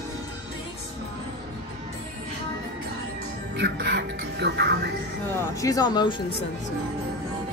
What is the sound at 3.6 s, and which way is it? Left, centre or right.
Speech, right.